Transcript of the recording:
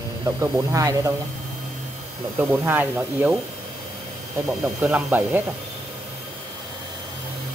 Động cơ 42 nữa đâu nhé. Động cơ 42 thì nó yếu. Đây bọn động cơ 57 hết rồi.